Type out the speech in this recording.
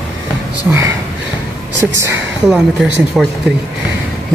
So, 6 kilometers and 43.